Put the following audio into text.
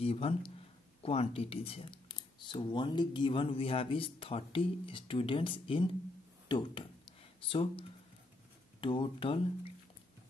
Given quantities here. So only given we have is 30 students in total. So total.